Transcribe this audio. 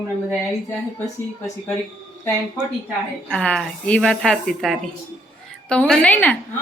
હમણાં બધા આવી જાય પછી પછી ઘડીક ટાઈમ ખોટી થાય. હા, એ વાત સાચી તારી. તો હું નહીં ને.